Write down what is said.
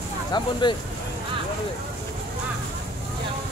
Sampun, Bi.